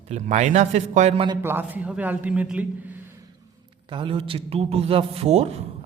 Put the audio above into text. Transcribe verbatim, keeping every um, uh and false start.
তাহলে minus square মানে প্লাসই হবে আলটিমেটলি। তাহলে হচ্ছে two two za four।